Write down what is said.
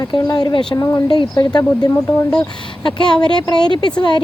ഒക്കെയുള്ള ഒരു വിഷമം കൊണ്ട് ഇപ്പോഴത്തെ ബുദ്ധിമുട്ട് കൊണ്ട് ഒക്കെ അവരെ പ്രേരിപ്പിച്ചതായിരിക്കും.